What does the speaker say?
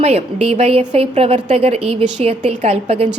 DYFI പ്രവർത്തകർ ഈ വിഷയത്തിൽ കൽപ്പകഞ്ചേരി.